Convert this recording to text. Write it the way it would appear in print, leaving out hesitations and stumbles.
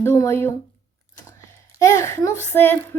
Думаю. Ех, ну все.